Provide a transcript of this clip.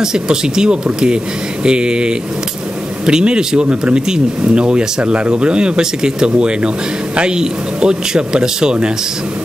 Es positivo porque, primero, y si vos me permitís, no voy a ser largo, pero a mí me parece que esto es bueno. Hay 8 personas.